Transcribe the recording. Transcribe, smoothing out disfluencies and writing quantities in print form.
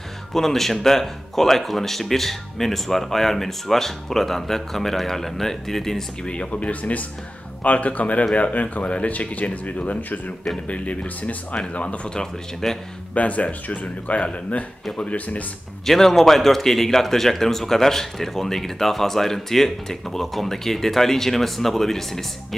Bunun dışında kolay kullanışlı bir menüsü var, ayar menüsü var. Buradan da kamera ayarlarını dilediğiniz gibi yapabilirsiniz. Arka kamera veya ön kamera ile çekeceğiniz videoların çözünürlüklerini belirleyebilirsiniz. Aynı zamanda fotoğraflar için de benzer çözünürlük ayarlarını yapabilirsiniz. General Mobile 4G ile ilgili aktaracaklarımız bu kadar. Telefonla ilgili daha fazla ayrıntıyı teknoblog.com'daki detaylı incelemesinde bulabilirsiniz.